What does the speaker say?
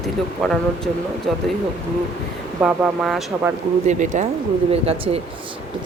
তিলক পরানোর জন্য। যতই হোক গুরু বাবা মা সবার গুরুদেব, এটা গুরুদেবের কাছে।